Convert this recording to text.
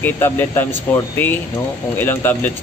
Tablet times 40, no? Kung ilang tablets.